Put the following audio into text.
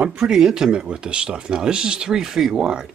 I'm pretty intimate with this stuff now. This is 3 feet wide.